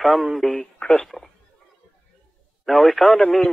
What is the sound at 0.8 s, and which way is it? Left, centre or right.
Telephone, left.